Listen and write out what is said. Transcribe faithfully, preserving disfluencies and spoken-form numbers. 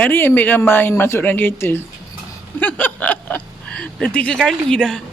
Hari ambil gambar Ain masuk dalam kereta. Dah tiga kali dah.